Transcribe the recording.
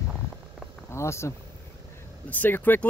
Awesome. Let's take a quick look.